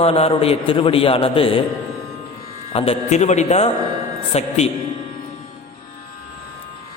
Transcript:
பெருமானாருடைய திருவடியானது, அந்த திருவடி தான் சக்தி.